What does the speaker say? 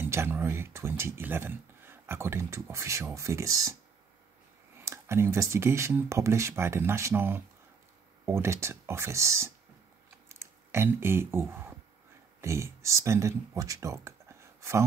And January 2011, according to official figures. An investigation published by the National Audit Office, NAO, the spending watchdog, found.